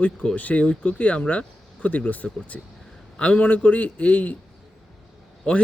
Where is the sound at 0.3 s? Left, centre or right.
Left.